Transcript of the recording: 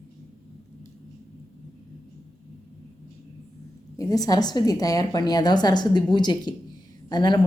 இது சரஸ்வதி தயார் பண்ணி, அதாவது சரஸ்வதி பூஜைக்கு. அதனால்.